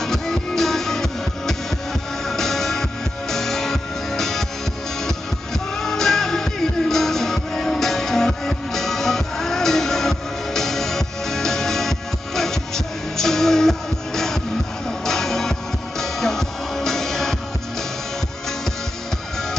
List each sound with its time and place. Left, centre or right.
0.0 s music: centre